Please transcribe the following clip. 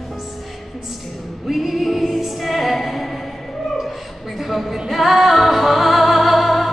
And still we stand with hope in our hearts.